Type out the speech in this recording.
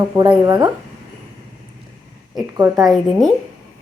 ಕೂಡ ಇವಾಗ ಇಟ್ಕೊಳ್ತಾ ಇದ್ದೀನಿ.